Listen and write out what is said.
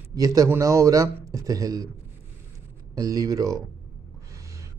Y esta es una obra, este es el libro.